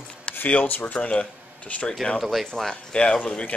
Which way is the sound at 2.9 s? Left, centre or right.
Centre.